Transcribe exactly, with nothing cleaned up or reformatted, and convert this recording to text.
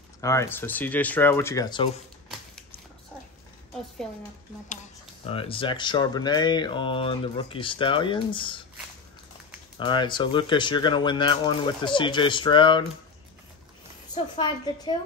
All right, so C J Stroud, what you got, Soph? Oh, sorry. I was feeling up my pass. All right, Zach Charbonnet on the rookie Stallions. All right, so Lucas, you're gonna win that one with the C J Stroud. So five to two?